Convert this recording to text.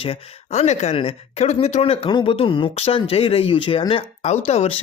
છે. આને કારણે ખેડૂત મિત્રોને ઘણું બધું નુકસાન જઈ રહ્યું છે અને આવતા વર્ષે.